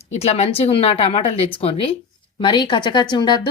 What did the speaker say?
ఇట్లా మంచిగా ఉన్న టమాటాలు తెచ్చుకోండి. మరీ కచ్చకచ్చ ఉండద్దు.